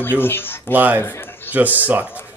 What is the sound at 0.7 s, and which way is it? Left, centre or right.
Speech, right.